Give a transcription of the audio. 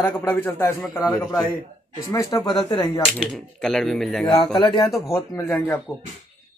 कपड़ा भी चलता है इसमें, करारा कपड़ा है, इसमें स्टफ बदलते रहेंगे आपके। कलर भी मिल जाएंगे। हाँ, कलर डिजाइन तो बहुत मिल जाएंगे आपको।